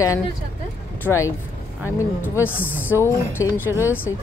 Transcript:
Can drive. I mean, it was so dangerous. It